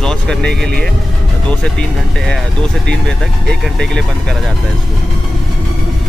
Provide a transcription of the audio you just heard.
Exhaust करने के लिए 2 से 3 घंटे, 2 से 3 बजे तक 1 घंटे के लिए बंद करा जाता है इसको।